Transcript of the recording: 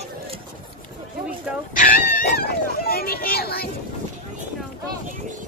Do we go? No, don't.